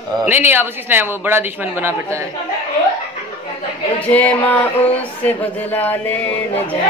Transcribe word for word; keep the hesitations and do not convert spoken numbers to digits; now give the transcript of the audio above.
नहीं नहीं, आप उसकी सुनाएं, वो बड़ा दुश्मन बना फिरता है। मुझे माँ उससे बदला लेने जा।